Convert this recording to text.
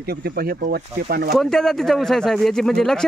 ते पान. कोणत्या जातीचा ऊस आहे साहेब याची म्हणजे लक्ष?